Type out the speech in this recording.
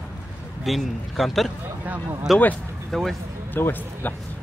Din Counter? Da, mă. The West. The West. The West, da.